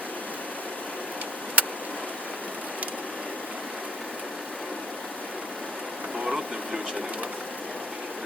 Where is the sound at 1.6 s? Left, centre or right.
Right.